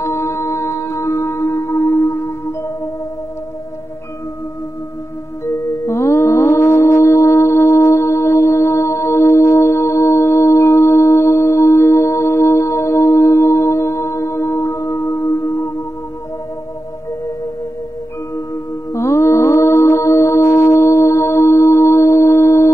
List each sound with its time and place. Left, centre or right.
0.0 s music: left
5.4 s music: left
18.9 s music: left